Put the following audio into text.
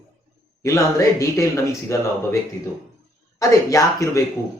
ಇಲ್ಲ ಅಂದ್ರೆ ಡೀಟೇಲ್ ನಮಗೆ ಸಿಗಲ್ಲ ಒಬ್ಬ ವ್ಯಕ್ತಿದು. ಅದೇ ಯಾಕಿರ್ಬೇಕು?